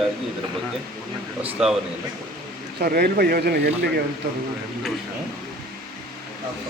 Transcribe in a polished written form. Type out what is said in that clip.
ಇದರ ಬಗ್ಗೆ ಪ್ರಸ್ತಾವನೆಯನ್ನು ಕೊಡ್ತೀವಿ. ಸರ್, ರೈಲ್ವೆ ಯೋಜನೆ ಎಲ್ಲಿಗೆ ಅಂತ?